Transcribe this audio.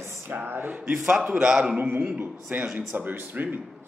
Caro. E faturaram no mundo, sem a gente saber o streaming,